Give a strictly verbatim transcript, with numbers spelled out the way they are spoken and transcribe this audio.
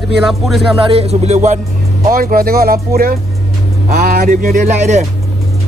Dia punya lampu dia sangat menarik. So bila one on, korang tengok lampu dia. Ah, dia punya daylight dia.